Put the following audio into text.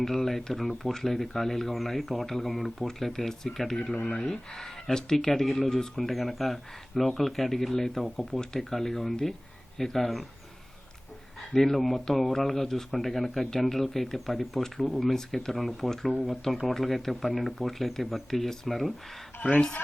General అయితే 2 పోస్టులు అయితే ఖాళీలుగా ఉన్నాయి. టోటల్గా 3 పోస్టులు అయితే ఎస్సీ కేటగిరీలో ఉన్నాయి. ఎస్టీ కేటగిరీలో చూసుకుంటే కనుక లోకల్ కేటగిరీలో అయితే ఒక పోస్టే ఖాళీగా ఉంది. ఇక దీనిలో మొత్తం ఓవరాల్గా చూసుకుంటే కనుక జనరల్కి అయితే 10 పోస్టులు, ఉమెన్స్కి అయితే 2 పోస్టులు, మొత్తం టోటల్గా అయితే 12 పోస్టులు అయితే భర్తీ చేస్తున్నారు ఫ్రెండ్స్.